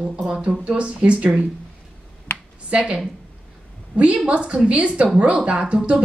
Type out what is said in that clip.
About Dokdo's history. Second, we must convince the world that Dokdo